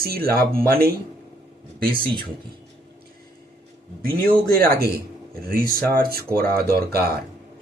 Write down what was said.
লাভ মানেই বেশি ঝুঁকি। বিনিয়োগের আগে রিসার্চ করা দরকার।